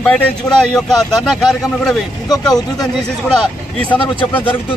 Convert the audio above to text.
బయట నుంచి కూడా ఈ యొక్క ధర్నా కార్యక్రమం కూడా ఇంకొక ఉధృతం చేసేసి కూడా ఈ సందర్భం చెప్పడం జరుగుతుంది.